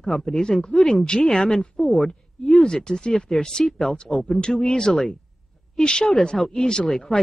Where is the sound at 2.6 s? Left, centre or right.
Left.